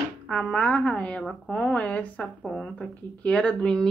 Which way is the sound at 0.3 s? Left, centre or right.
Centre.